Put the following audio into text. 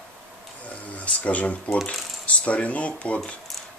Скажем, под старину, под